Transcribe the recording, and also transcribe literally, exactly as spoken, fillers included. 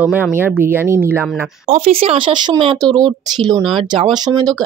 আমি আর বিরিয়ানি নিলাম না। অফিসে আসার সময় এত রোদ ছিল না, আর যাওয়ার সময় তো।